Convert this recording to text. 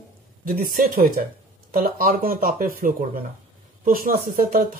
যদি সেট হয়ে যায় তাহলে আর কোনো তাপের ফ্লো করবে না। প্রশ্ন আসছে স্যার, তাহলে